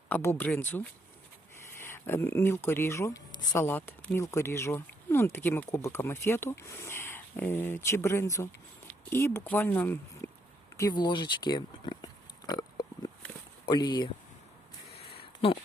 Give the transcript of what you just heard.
Або бринзу. Мілко ріжу салат, мілко ріжу, ну, такими кубиками фету чи бринзу. І буквально пів ложечки олії. Ну,